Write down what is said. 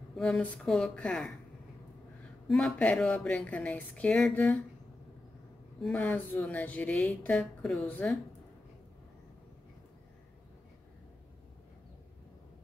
Vamos colocar uma pérola branca na esquerda, uma azul na direita, cruza.